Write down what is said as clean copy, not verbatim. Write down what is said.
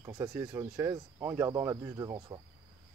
Quand s'assied sur une chaise en gardant la bûche devant soi.